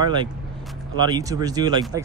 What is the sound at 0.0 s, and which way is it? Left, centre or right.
Speech, centre.